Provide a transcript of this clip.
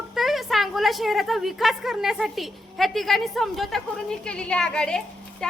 फक्त सांगोला शहराचा विकास करण्यासाठी ह्या तिघांनी समझोता करून ही केलेली आघाडी आहे.